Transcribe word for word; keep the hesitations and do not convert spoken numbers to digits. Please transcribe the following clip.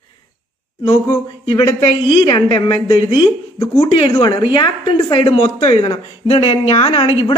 നോക്കൂ, ഇവിടുത്തെ ഈ രണ്ട് എം എൻ ഇത് എഴുതി, ഇത് കൂട്ടി എഴുതുവാണ്. റിയാക്ടന്റ് സൈഡ് മൊത്തം എഴുതണം. ഇതുകൊണ്ട് ഞാനാണെങ്കിൽ ഇവിടെ.